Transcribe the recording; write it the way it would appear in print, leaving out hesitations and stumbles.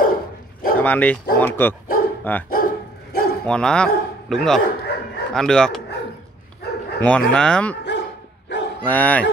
Em ăn đi, ngon cực. À, ngon lắm, đúng rồi. Ăn được. Ngon lắm. Này.